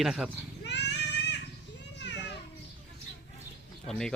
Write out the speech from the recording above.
นะครับ ตอนนี้ก็